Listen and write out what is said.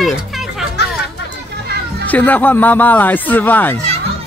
太长了。现在换妈妈来示范。